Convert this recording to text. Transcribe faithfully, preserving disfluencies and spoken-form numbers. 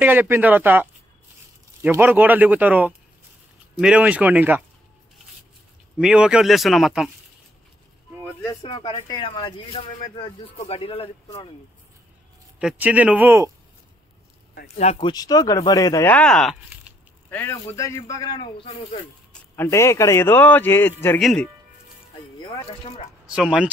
చెప్పిన తర్వాత ఎవరు గోడలు దిగుతారో మీరే ఊహించుకోండి. ఇంకా మీ ఓకే వదిలేస్తున్నా మొత్తం. నువ్వు వదిలేస్తున్నావు కరెక్టే, మన జీవితం ఏమైతుందో చూసుకో. గడ్డిలో తిప్పుతున్నావు. తెచ్చింది నువ్వు. నా కుచ్చుతో గడబడేదయా. అరే నువ్వు గుద్ద చింపకరా, నువ్వు కూర్చొని కూర్చొని. అంటే ఇక్కడ ఏదో జరిగింది. ఏమైనా కష్టం రా. సో మంచి.